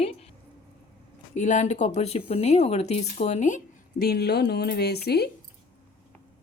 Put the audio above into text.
ఇలాంటి కొబ్బరి చిప్పుని ఒకటి తీసుకొని దీనిలో నూనె వేసి.